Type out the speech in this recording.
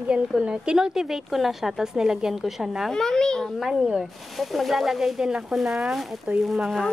Kinultivate ko na siya, tapos nilagyan ko siya ng manure. Tapos maglalagay din ako ng, ito yung mga